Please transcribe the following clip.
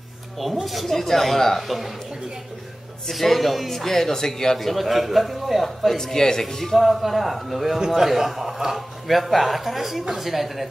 面白くないと思うんだよ。付き合いの席があるよ。そのきっかけはやっぱりね、付き合い席。富士川から野辺山までやっぱり新しいことしないとね。